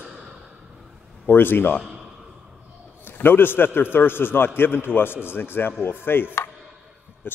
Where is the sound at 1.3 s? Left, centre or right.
Left.